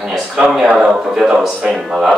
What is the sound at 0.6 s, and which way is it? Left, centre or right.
Speech, right.